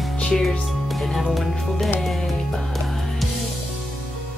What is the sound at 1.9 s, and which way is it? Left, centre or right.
Music, centre.